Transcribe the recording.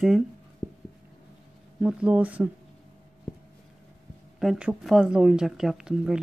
Mutlu olsun. Ben çok fazla oyuncak yaptım böyle.